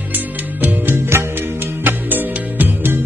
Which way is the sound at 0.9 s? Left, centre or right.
Right.